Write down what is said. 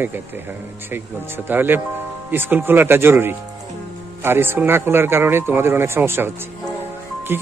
কাটে, হ্যাঁ ঠিক বলছো। তাহলে স্কুল খোলাটা জরুরি, আর স্কুল না খোলার কারণে তোমাদের অনেক সমস্যা হচ্ছে। কি?